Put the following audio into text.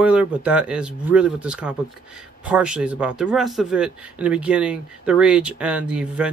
But that is really what this comic book partially is about. The rest of it, in the beginning, the rage and the